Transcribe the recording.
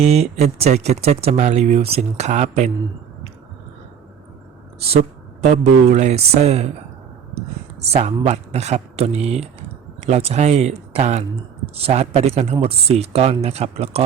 NJ Gadget จะมารีวิวสินค้าเป็น Super Blue Laser 3 วัตต์นะครับ ตัวนี้ เราจะให้ถ่านชาร์จไปด้วยกันทั้งหมด 4 ก้อนนะครับ แล้วก็